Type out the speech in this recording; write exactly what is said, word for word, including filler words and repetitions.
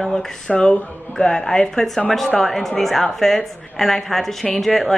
Look so good. I've put so much thought into these outfits and I've had to change it like